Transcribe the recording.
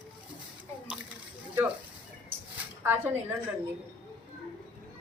જો, આ છે ને લંડનની.